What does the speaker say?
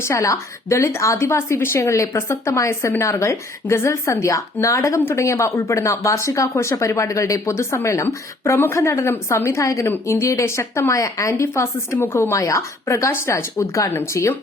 ശാല, ദളിത് ആദിവാസി വിഷയങ്ങളിലെ പ്രസക്തമായ സെമിനാറുകൾ, ഗസൽ സന്ധ്യ, നാടകം തുടങ്ങിയവ ഉൾപ്പെടുന്ന വാർഷികാഘോഷ പരിപാടികളുടെ പൊതുസമ്മേളനം പ്രമുഖ നടനും സംവിധായകനും ഇന്ത്യയുടെ ശക്തമായ ആന്റി ഫാസിസ്റ്റ് മുഖവുമായ പ്രകാശ് രാജ് ഉദ്ഘാടനം ചെയ്യും.